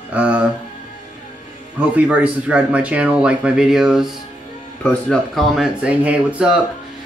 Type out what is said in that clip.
Hopefully you've already subscribed to my channel, liked my videos, posted up a comment saying, hey, what's up?